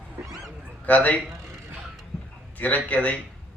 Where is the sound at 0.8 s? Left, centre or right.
Left.